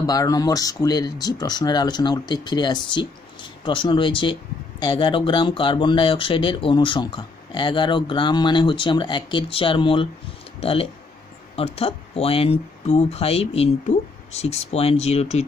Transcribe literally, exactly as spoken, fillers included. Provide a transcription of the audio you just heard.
বারো নম্বর স্কুলের যে প্রশ্নের আলোচনা করতে ফিরে আসছি। প্রশ্ন রয়েছে এগারো গ্রাম কার্বন ডাইঅক্সাইডের অণুসংখ্যা। এগারো গ্রাম মানে হচ্ছে আমরা একের চার মোল, তাহলে অর্থাৎ point two five into six point zero two.